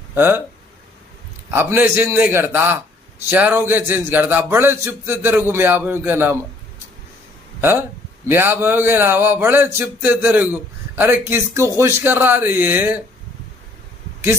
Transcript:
हाँ? अपने चेंज नहीं करता, शहरों के चेंज करता। बड़े चुपते तेरे को मियाँ भाइयों के नाम, हाँ? मियाँ भाइयों के नाम बड़े चुपते तेरे को। अरे किसको खुश कर रहा रही है? किस?